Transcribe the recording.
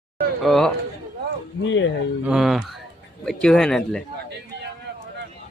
ઓહો. હા, બચ્ચું હે ને એટલે.